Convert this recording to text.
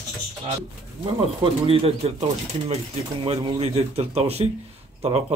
المهم الخوت، وليدات ديال الطوشي كما قلت لكم، هادو وليدات ديال الطوشي طلعوا.